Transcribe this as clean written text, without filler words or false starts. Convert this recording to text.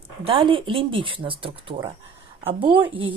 Далі лімбічна структура, або її